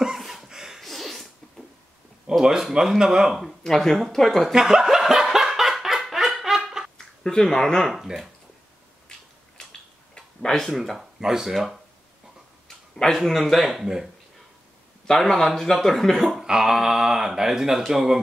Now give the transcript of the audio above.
맛있나봐요. 아니요, 토할 것 같아요. 솔직히 말하면 네. 맛있습니다. 맛있어요? 맛있는데 네. 날만 안 지났더라면. 아, 날 지나서 조금.